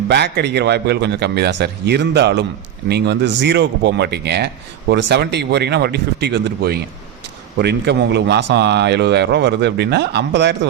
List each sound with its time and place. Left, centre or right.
0.1 s speech: right